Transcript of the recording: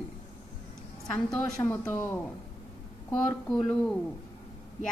సంతోషముతో, కోర్కులు.